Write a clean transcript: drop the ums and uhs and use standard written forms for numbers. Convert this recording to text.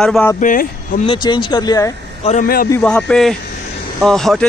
और वहाँ पे हमने चेंज कर लिया है और हमें अभी वहाँ पे होटल।